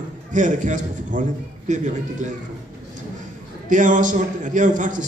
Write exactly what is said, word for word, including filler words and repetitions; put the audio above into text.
Her er det Kasper fra Kolding. Det er vi rigtig glade for. Det er også sådan, at jeg jo faktisk